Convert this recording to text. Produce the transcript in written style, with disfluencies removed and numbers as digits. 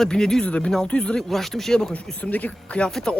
1700 lira, 1600 liraya uğraştığım şeye bakın. Şu üstümdeki kıyafet de.